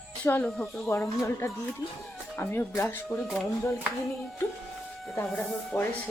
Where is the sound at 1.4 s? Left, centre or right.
Left.